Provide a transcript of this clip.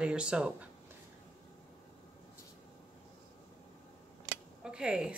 Your soap. Okay,